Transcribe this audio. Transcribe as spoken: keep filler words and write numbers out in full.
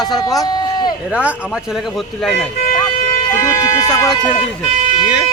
আসার পর এরা আমার ছেলেকে ভর্তি লাইন নাই, শুধু চিকিৎসা করে ছেড়ে দিয়েছে। নিয়ে।